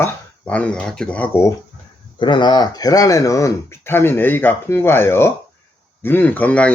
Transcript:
많은 것 같기도 하고, 그러나 계란에는 비타민 A가 풍부하여 눈 건강에